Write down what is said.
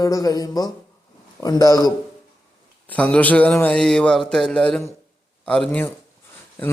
കഴിയുമ്പോൾ ഉണ്ടാകും. സന്തോഷകരമായ ഈ വാർത്ത എല്ലാവരും അറിഞ്ഞു.